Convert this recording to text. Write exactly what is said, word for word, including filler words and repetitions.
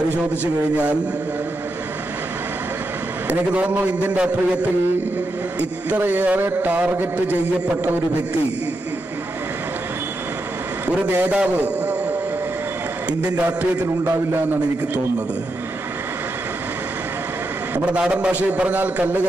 പരിശോധിച്ചു കഴിഞ്ഞാൽ എനിക്ക് തോന്നുന്നു ഇന്ത്യൻ രാഷ്ട്രീയത്തിൽ ഇത്രയേറെ ടാർഗറ്റ് ചെയ്യപ്പെട്ട ഒരു വ്യക്തി, ഒരു നേതാവ് ഇന്ത്യൻ രാഷ്ട്രീയത്തിൽ ഉണ്ടാവില്ല എന്നാണ് എനിക്ക് തോന്നുന്നത്. നമ്മുടെ നാടൻ ഭാഷയിൽ പറഞ്ഞാൽ കല്ല്.